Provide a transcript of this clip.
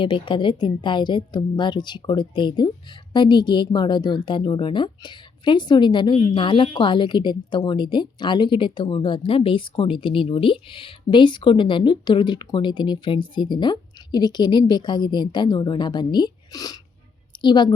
ಬೇಕಾದರೆ ತಿಂತಾಯಿದ್ರೆ ತುಂಬ ರುಚಿ ಕೊಡುತ್ತೆ ಇದು. ಬನ್ನಿ ಈಗ ಹೇಗೆ ಮಾಡೋದು ಅಂತ ನೋಡೋಣ. ಫ್ರೆಂಡ್ಸ್ ನೋಡಿ, ನಾನು 4 ಆಲೂಗೆಡ್ಡೆ ತೊಗೊಂಡಿದ್ದೆ. ಆಲೂಗೆಡ್ಡೆ ತೊಗೊಂಡು ಅದನ್ನ ಬೇಯಿಸ್ಕೊಂಡಿದ್ದೀನಿ ನೋಡಿ. ಬೇಯಿಸ್ಕೊಂಡು ನಾನು ತುರಿದಿಟ್ಕೊಂಡಿದ್ದೀನಿ ಫ್ರೆಂಡ್ಸ್ ಇದನ್ನು. ಇದಕ್ಕೆ ಏನೇನು ಬೇಕಾಗಿದೆ ಅಂತ ನೋಡೋಣ ಬನ್ನಿ. ಇವಾಗ.